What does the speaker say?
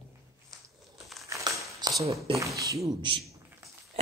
It's also a big, huge.